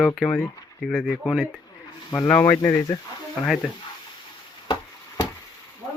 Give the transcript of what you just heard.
Okay मध्ये तिकडे ते कोण आहेत मला नाव माहीत नाही त्याचं, पण आहे तर.